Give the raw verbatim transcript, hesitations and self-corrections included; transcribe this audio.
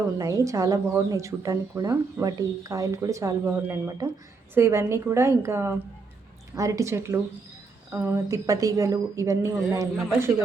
ఉన్నాయి, చాలా బాగున్నాయి చూడటానికి కూడా. వాటి కాయలు కూడా చాలా బాగున్నాయి అనమాట. సో ఇవన్నీ కూడా ఇంకా అరటి చెట్లు, తిప్పతీగలు ఇవన్నీ ఉన్నాయన్నమాట. షుగర్.